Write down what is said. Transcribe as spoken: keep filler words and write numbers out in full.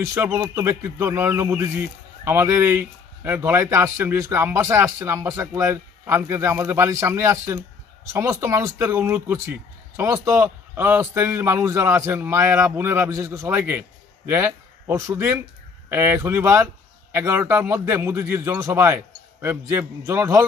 ঈশ্বর প্রদত্ত ব্যক্তিত্ব নরেন্দ্র মোদীজি আমাদের এই ধলাইতে আসছেন, বিশেষ করে আমবাসায় আসছেন, আমবাসা কুলাইয়ের প্রাণকেন্দ্রে আমাদের বাড়ির সামনে আসছেন। সমস্ত মানুষদের অনুরোধ করছি, সমস্ত শ্রেণীর মানুষ যারা আছেন, মায়েরা, বোনেরা, বিশেষ করে সবাইকে, যে পরশুদিন শনিবার এগারোটার মধ্যে মোদিজির জনসভায় যে জনঢল।